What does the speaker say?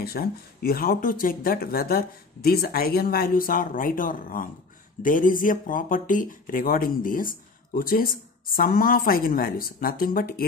You have to check that whether these eigenvalues are right or wrong. There is a property regarding this, which is sum of eigenvalues, nothing but.